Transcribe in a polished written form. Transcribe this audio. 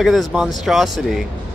Look at this monstrosity.